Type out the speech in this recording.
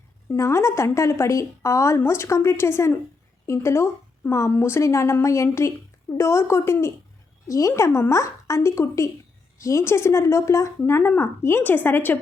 నానా తంటాలు పడి ఆల్మోస్ట్ కంప్లీట్ చేశాను. ఇంతలో మా ముసలి నాన్నమ్మ ఎంట్రీ, డోర్ కొట్టింది. ఏంటమ్మమ్మ అంది కుట్టి. ఏం చేస్తున్నారు లోపల? నాన్నమ్మ ఏం చేస్తారే చెప్పు.